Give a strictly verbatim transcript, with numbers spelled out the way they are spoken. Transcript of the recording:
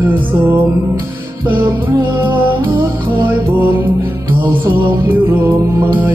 สม เติมรักคอยบ่มเผ่าสองพิรมไม้